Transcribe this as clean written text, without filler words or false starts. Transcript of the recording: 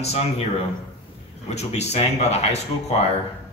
Unsung Hero, which will be sang by the high school choir.